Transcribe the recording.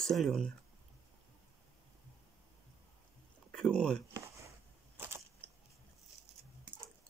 Соленый. Чего?